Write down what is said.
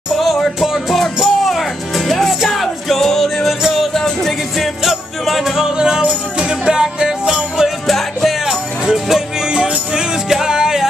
Pork, pork, pork, pork. The sky was gold, it was rose. I was taking sips up through my nose, and I wish I could get back there, someplace back there, the place we used to sky.